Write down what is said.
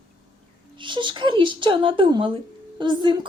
Шишкарі що надумали? Взимку.